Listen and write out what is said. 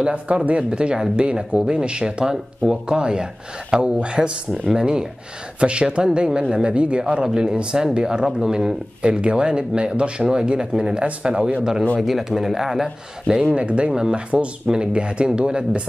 والأذكار ديت بتجعل بينك وبين الشيطان وقاية أو حصن منيع. فالشيطان دايما لما بيجي يقرب للإنسان بيقرب له من الجوانب، ما يقدرش ان هو يجيلك من الأسفل أو يقدر ان هو يجيلك من الأعلى، لأنك دايما محفوظ من الجهتين دولت.